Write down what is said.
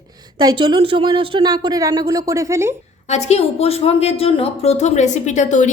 তাই চলুন সময় নষ্ট না করে রান্নাগুলো করে ফেলি। আজকে উপোস ভঙ্গের জন্য প্রথম রেসিপিটা তৈরি।